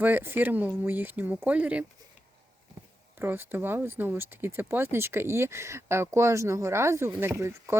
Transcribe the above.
В фірмовому їхньому кольорі. Просто вау, знову ж таки, ця позначка. І кожного разу, якби.